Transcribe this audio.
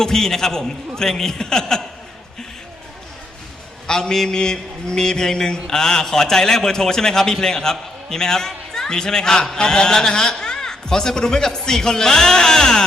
พวกพี่นะครับผมเพลงนี้ เอามีเพลงหนึ่ง ขอใจแลกเบอร์โทรใช่ไหมครับ มีเพลงเหรอครับ มีไหมครับ มีใช่ไหมครับ อ่ะถ้าพร้อมแล้วนะฮะ ขอเสียงปรบมือให้กับ 4 คนเลย มา